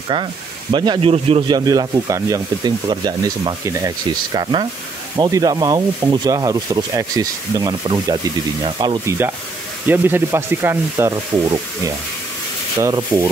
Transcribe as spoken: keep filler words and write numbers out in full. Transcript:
Maka banyak jurus-jurus yang dilakukan, yang penting pekerjaan ini semakin eksis. Karena mau tidak mau pengusaha harus terus eksis dengan penuh jati dirinya. Kalau tidak, ya bisa dipastikan terpuruk ya. Terpuruk.